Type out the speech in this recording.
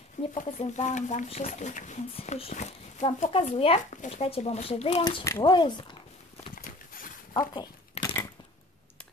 Nie pokazywałam Wam wszystkich, więc już Wam pokazuję. Poczekajcie, bo muszę wyjąć. O Jezu. Okej.